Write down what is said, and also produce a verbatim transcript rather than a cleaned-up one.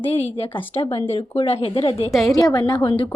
ರೀತಿಯ ಕಷ್ಟ ಬಂದರೂ ಕೂಡ ಹೆದರದೆ ಧೈರ್ಯವನ್ನು ಹೊಂದಿಕೊಳ್ಳಿ.